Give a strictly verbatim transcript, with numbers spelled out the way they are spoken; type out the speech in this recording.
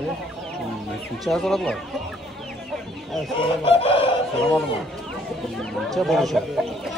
Necha so'radilar? So'ramadimi? Necha bo'lishi?